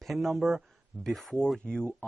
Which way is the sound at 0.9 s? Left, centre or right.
Right.